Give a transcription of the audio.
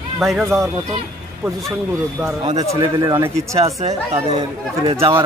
বাইরে যাওয়ার মতন পজিশন গুরুত্ব। আমাদের ছেলেপেলের অনেক ইচ্ছা আছে তাদের উপরে যাওয়ার।